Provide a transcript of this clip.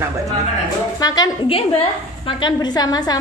Makan nggih, Mbah. Makan bersama-sama.